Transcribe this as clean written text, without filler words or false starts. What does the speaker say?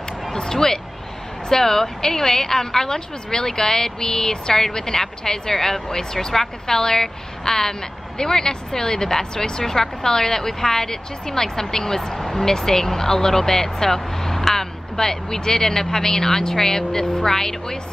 Let's do it. So anyway, our lunch was really good. We started with an appetizer of oysters Rockefeller. They weren't necessarily the best oysters Rockefeller that we've had. It just seemed like something was missing a little bit. So, but we did end up having an entree of the fried oysters.